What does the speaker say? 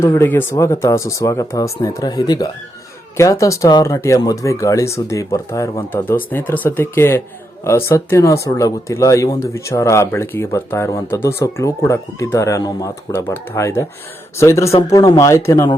ವಿಡಿಯೋಗೆ ಸ್ವಾಗತ ಸುಸ್ವಾಗತ ಸ್ನೇಹಿತರ. ಇದೀಗ ಖ್ಯಾತ ಸ್ಟಾರ್ ನಟಿಯ ಮದುವೆ ಗಾಳಿ ಸುದ್ದಿ ಬರ್ತಾ ಇರುವಂತದ್ದು. ಸ್ನೇಹಿತರ, ಸದ್ಯಕ್ಕೆ ಸತ್ಯನ ಸುಳ್ಳ ಗೊತ್ತಿಲ್ಲ, ಈ ಒಂದು ವಿಚಾರ ಬೆಳಕಿಗೆ ಬರ್ತಾ ಇರುವಂತದ್ದು. ಸೊ ಕ್ಲೂ ಕೂಡ ಕೊಟ್ಟಿದ್ದಾರೆ ಅನ್ನೋ ಮಾತು ಕೂಡ ಬರ್ತಾ ಇದೆ. ಸೊ ಇದರ ಸಂಪೂರ್ಣ ಮಾಹಿತಿಯನ್ನು.